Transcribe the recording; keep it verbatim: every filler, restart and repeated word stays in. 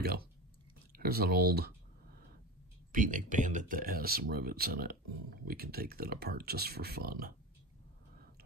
We go. Here's an old Beatnik Bandit that has some rivets in it, and we can take that apart just for fun.